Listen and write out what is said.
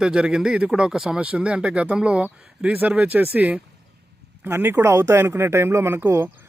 జరిగింది. ఇది కూడా ఒక సమస్య ఉంది. అంటే గతంలో రీసర్వే చేసి అన్నీ కూడా అవుతాయి అనుకునే టైంలో మనకు